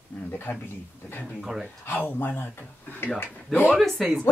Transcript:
They can't believe. They can't believe. Correct. How, ngwanaka? Yeah. They always say it's